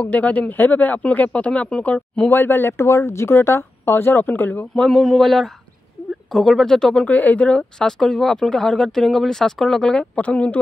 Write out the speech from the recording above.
দেখাই দিম। সেইবাবে আপোনালোকে প্ৰথমে আপোনালোকৰ মোবাইল বা লেপটপৰ যিকোনো এটা ব্ৰাউজাৰ অ'পেন কৰি ল'ব। মই মোৰ মোবাইলৰ গুগল ব্ৰাউজাৰটো অ'পেন কৰি এইদৰে চাৰ্চ কৰিব। আপোনালোকে হৰ ঘৰ তিৰংগা বুলি চাৰ্চ কৰাৰ লগে লগে প্ৰথম যোনটো।